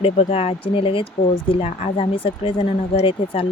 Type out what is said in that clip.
इकडे बघा, आजीने लगेच पोच दिला. आज आम्ही सगळेजण नगर येथे चाललो.